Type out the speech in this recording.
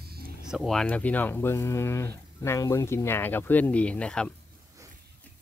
สะออนนะพี่น้อง เบิ่ง นั่งเบิ่งกินหญ้ากับเพื่อนดีนะครับ